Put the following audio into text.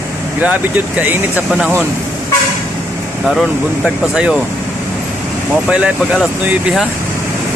Grabe jud kainit sa panahon. Karon buntag pa sayo. Mao pay pag alas 9 ha.